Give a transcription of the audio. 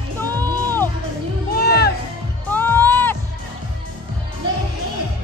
2! Push! Push! Lane 8.